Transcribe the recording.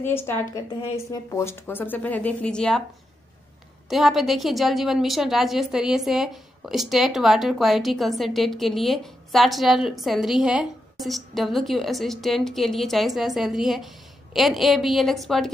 चलिए स्टार्ट करते हैं इसमें पोस्ट को। सबसे पहले देख लीजिए आप, तो यहाँ पे देखिए जल जीवन मिशन राज्य स्तरीय से state water quality consultant के लिए 60,000 सैलरी है। WQ assistant के लिए 40,000 सैलरी है। NABL expert.